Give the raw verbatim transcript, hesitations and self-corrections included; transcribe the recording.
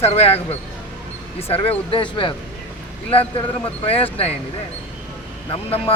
Survey ಆಗಬೇಕು. ಈ survey ಉದ್ದೇಶವೇ ಅದು. ಇಲ್ಲ ಅಂತ ಹೇಳಿದ್ರೆ ಮತ್ತೆ ಪ್ರಯೋಜನ ಏನಿದೆ? ನಮ್ಮ ನಮ್ಮ.